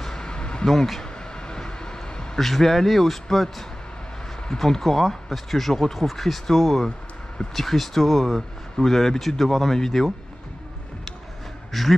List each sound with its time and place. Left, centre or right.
0.2 s a sound: left
0.7 s speech: centre
1.3 s vehicle: left
2.3 s speech: centre
11.7 s speech: centre